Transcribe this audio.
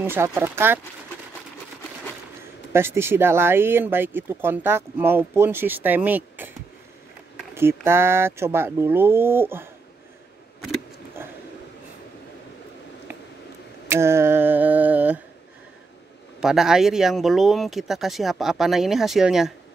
Misal perekat, pestisida lain baik itu kontak maupun sistemik. Kita coba dulu pada air yang belum kita kasih apa-apa. Nah, ini hasilnya.